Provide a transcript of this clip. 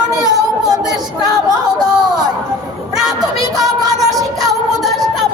উপদেষ্টা মহোদয়, প্রাথমিক ও গণশিক্ষা উপদেষ্টা।